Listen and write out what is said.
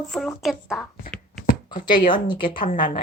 부럽겠다. 갑자기 언니께 탐나나요?